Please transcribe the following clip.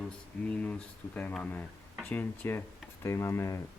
Minus, tutaj mamy cięcie, tutaj mamy.